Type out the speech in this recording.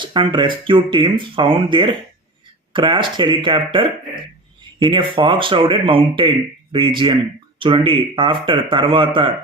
And rescue teams found their crashed helicopter in a fog shrouded mountain region. చూడండి, after తర్వాత.